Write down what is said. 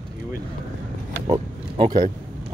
You wouldn't. Oh, okay.